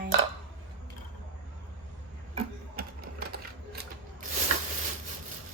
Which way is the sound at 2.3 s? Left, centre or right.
Right.